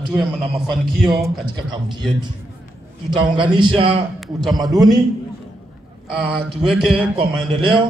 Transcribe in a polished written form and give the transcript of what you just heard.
Tuwe na mafanikio katika kaunti yetu. Tutaunganisha utamaduni, tuweke kwa maendeleo.